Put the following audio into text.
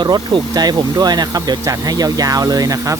รถถูกใจผมด้วยนะครับ เดี๋ยวจัดให้ยาวๆเลยนะครับ